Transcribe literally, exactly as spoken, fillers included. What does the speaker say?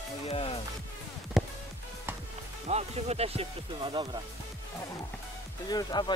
Ojej. No, Krzychu też się przesuwa, dobra. Czyli już Awa.